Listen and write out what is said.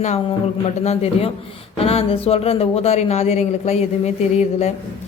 அவங்கவுங்களுக்கு மட்டும்தான் தெரியும். ஆனால் அந்த சொல்கிற அந்த ஊதாரி நாதாரிங்களுக்கெல்லாம் எதுவுமே தெரியறதில்ல.